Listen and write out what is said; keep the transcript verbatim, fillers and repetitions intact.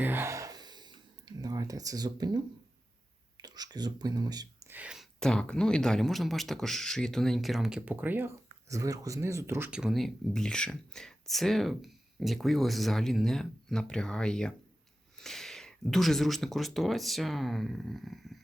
Давайте я це зупиню. Трошки зупинимось. Так, ну і далі можна бачити також, що є тоненькі рамки по краях, зверху, знизу трошки вони більше. Це, як виявилося, взагалі не напрягає. Дуже зручно користуватися.